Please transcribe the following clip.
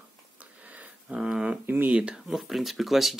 Имеет, ну, в принципе, классический.